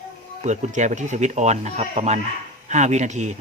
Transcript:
เปิดกุญแจไปที่สวิตช์ on นะครับ ประมาณ 5 วินาที